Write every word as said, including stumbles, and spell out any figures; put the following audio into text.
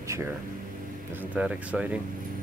Chair. Isn't that exciting?